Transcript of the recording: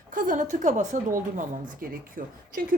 Kazanı tıka basa doldurmamamız gerekiyor. Çünkü